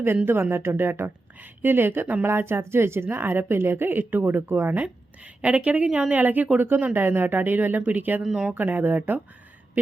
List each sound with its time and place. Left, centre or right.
0.5 s a woman's voice: right
4.7 s a woman's voice: right
8.2 s speech: centre
8.5 s a woman's voice: right